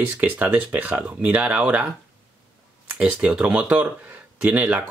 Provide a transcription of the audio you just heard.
Veis que está despejado. Mirar ahora este otro motor, tiene la